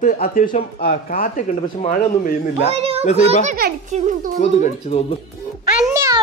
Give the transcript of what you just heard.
അത്യാവശ്യം കാറ്റൊക്കെ ഉണ്ട്, പക്ഷെ മഴ ഒന്നും പെയ്യുന്നില്ല. കൊതുക് കടിച്ചു തോന്നുന്നു.